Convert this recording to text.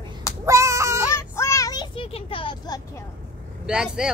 Well, or at least you can throw a blood kill. Blood cell.